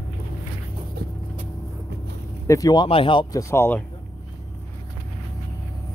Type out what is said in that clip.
If you want my help, just holler.